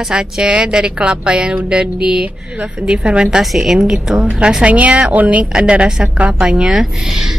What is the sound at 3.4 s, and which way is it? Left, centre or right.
Speech, centre.